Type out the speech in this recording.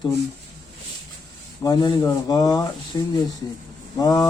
তুন। গয়নালি জবর গ, সিন জের সি, গ।